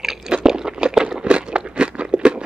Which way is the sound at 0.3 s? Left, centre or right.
Right.